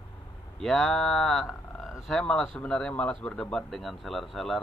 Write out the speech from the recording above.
Ya, saya malas sebenarnya malas berdebat dengan seller-seller.